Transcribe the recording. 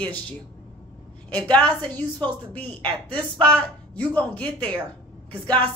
Against you. If God said you're supposed to be at this spot, you're going to get there. Because God